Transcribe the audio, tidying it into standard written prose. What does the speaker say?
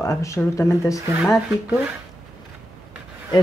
Absolutamente esquemático.